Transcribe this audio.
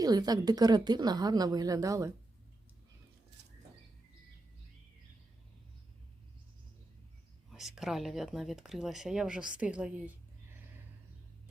І так декоративно, гарно виглядали. Ось краля одна відкрилася. Я вже встигла їй.